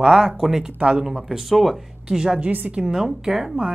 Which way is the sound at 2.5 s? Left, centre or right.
Right.